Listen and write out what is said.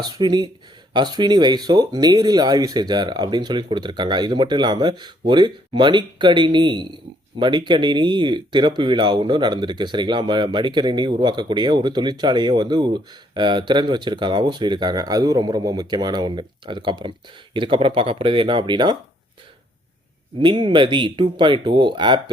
அஸ்வினி வைஷ்ணவ் நேரில் ஆய்வு செய்தார் அப்படின்னு சொல்லி கொடுத்துருக்காங்க. இது மட்டும் இல்லாமல் ஒரு மடிக்கணினி திறப்பு விழா ஒன்று நடந்திருக்கு. சரிங்களா? மடிக்கணினி உருவாக்கக்கூடிய ஒரு தொழிற்சாலையை வந்து திறந்து வச்சிருக்கதாகவும் சொல்லியிருக்காங்க. அதுவும் ரொம்ப ரொம்ப முக்கியமான ஒன்று. இதுக்கப்புறம் பார்க்க போகிறது என்ன அப்படின்னா மின்மதி 2.0 ஆப்.